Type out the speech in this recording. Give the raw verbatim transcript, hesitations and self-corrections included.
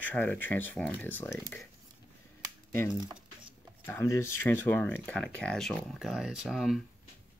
Try to transform his leg. And I'm just transforming it kind of casual, guys. Um.